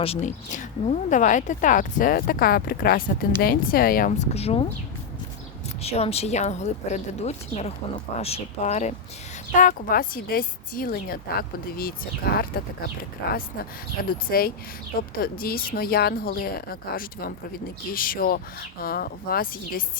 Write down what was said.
Ну, давайте так, це така прекрасна тенденція, я вам скажу. Що вам ще янголи передадуть на рахунок вашої пари. Так, у вас йде зцілення, так, подивіться, карта така прекрасна, кадуцей. Тобто, дійсно, янголи кажуть вам, провідники, що у вас йде зцілення.